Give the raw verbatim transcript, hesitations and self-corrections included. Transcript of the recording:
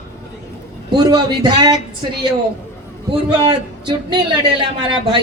પૂર્વ વિધાયક શ્રીઓ, પૂર્વ ચૂંટણી લડેલા મારા ભાઈ.